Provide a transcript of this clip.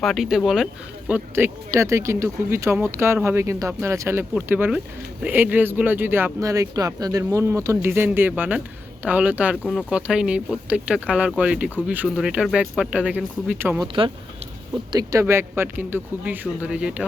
পার্টিতে বলেন, প্রত্যেকটাতে কিন্তু খুবই চমৎকারভাবে কিন্তু আপনারা চাইলে পরতে পারবেন। এই ড্রেসগুলো যদি আপনারা একটু আপনাদের মন মতন ডিজাইন দিয়ে বানান তাহলে তার কোনো কথাই নেই। প্রত্যেকটা কালার কোয়ালিটি খুবই সুন্দর। এটার ব্যাক পার্টটা দেখেন খুবই চমৎকার, প্রত্যেকটা ব্যাক পার্ট কিন্তু খুবই সুন্দর। এই যেটা।